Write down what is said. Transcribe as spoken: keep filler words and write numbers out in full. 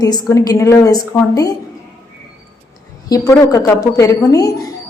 తీసుకుని గిన్నెలో వేసుకోండి. ఇప్పుడు ఒక కప్పు పెరుగుని.